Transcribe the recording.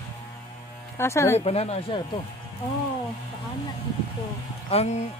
Asa na? Dali panana siya ito. Oh, paana dito. Ang